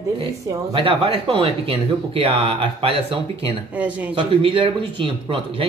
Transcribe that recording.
Deliciosa. É, vai dar várias pamonhas pequenas, viu? Porque as palhas são pequenas. É, gente. Só que o milho era bonitinho. Pronto, já.